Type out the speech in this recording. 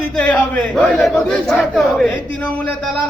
দিতেই হবে, নইলে গদি ছাড়তে হবে। এই তৃণমূলের দালাল।